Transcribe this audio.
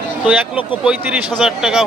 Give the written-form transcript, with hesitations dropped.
তো 1,35,000 টাকা।